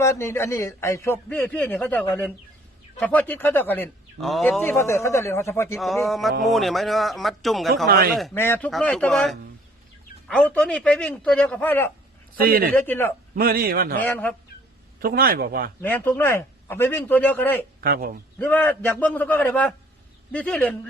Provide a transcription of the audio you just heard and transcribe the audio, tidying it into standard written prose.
ว่านี่อันนี้ไอ้ชอบพี่นี่เขาเจ้าก็เล่นเฉพาะจิตเขาเจ้าก็เล่น อ๋อ FC พอเสิร์ตเขาจะเล่นเขาเฉพาะจิต อ๋อ ก็มี มัดหมู่เนี่ยหมายถึงว่ามัดจุ่มกันเขาหมดเลย แม่ทุกน้อย ครับทุก แต่ว่า น้อย เอาตัวนี้ไปวิ่งตัวเดียวก็พอแล้ว สี่นี่ เหลือกินแล้ว มื้อนี้วันเถอะ แมนครับ ทุกน้อยบอกว่า แมนทุกน้อยเอาไปวิ่งตัวเดียวก็ได้ ครับผม หรือว่าอยากเบิ้งตัวก็ได้ว่าวิธีเล่น